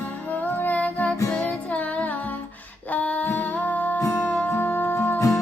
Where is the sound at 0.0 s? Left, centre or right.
Left.